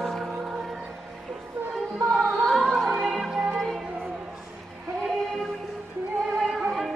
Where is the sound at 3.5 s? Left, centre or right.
Centre.